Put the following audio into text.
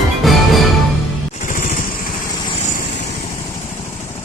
(no speech)